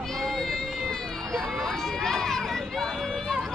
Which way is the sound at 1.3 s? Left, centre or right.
Centre.